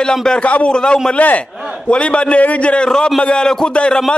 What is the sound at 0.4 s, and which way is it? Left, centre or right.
Speech, left.